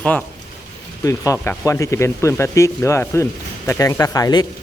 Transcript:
คอก ปื้นคอกกะควรที่จะเป็นปื้นพลาสติก หรือว่าปื้นตะแกรงตาข่ายเหล็ก